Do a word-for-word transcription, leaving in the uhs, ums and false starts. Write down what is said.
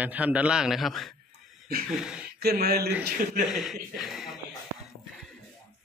ถ้ำด้านล่างนะครับ ขึ้นมาลืมชื่อเลย